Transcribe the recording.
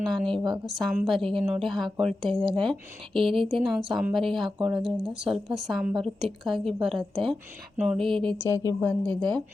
ನಾನು ಇವಾಗ ಸಾಂಬಾರಿಗೆ ನೋಡಿ ಹಾಕ್ಕೊಳ್ತಾ ಇದ್ದೇನೆ. ಈ ರೀತಿ ನಾವು ಸಾಂಬಾರಿಗೆ ಹಾಕ್ಕೊಳ್ಳೋದ್ರಿಂದ ಸ್ವಲ್ಪ ಸಾಂಬಾರು ತಿಕ್ಕಾಗಿ ಬರುತ್ತೆ. ನೋಡಿ, ಈ ರೀತಿಯಾಗಿ ಬಂದಿದೆ.